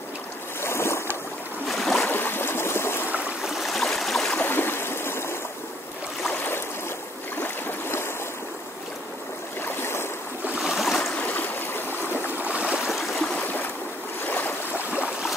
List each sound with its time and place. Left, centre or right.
0.6 s boat: left
1.7 s boat: centre
2.1 s stream: left
3.4 s stream: centre
4.4 s stream: left
7.3 s stream: left
9.8 s boat: left
10.6 s stream: centre
11.1 s stream: left
12.4 s stream: right
12.7 s stream: centre